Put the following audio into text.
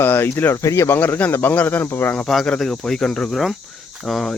இதில் ஒரு பெரிய பங்கர் இருக்குது. அந்த பங்கரை தான் இப்போ நாங்கள் பார்க்குறதுக்கு போய் கொண்டிருக்கிறோம்.